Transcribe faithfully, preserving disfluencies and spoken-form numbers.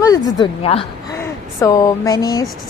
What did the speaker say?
It's Dunya. So मैंने।